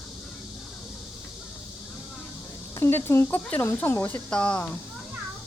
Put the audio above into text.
근데 등껍질 엄청 멋있다.